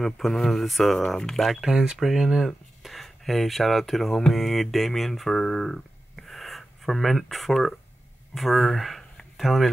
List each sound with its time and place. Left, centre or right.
0.0 s speech: centre
1.0 s speech: left
1.3 s speech: centre
1.6 s speech: centre
2.8 s speech: centre
5.3 s a sound: centre
8.4 s speech: centre